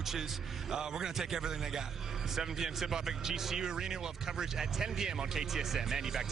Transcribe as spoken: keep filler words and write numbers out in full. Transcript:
Uh, we're going to take everything they got. seven p m tip-off at G C U Arena. We'll have coverage at ten p m on K T S M. Andy, back to